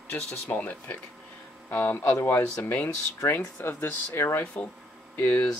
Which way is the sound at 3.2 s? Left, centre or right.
Left.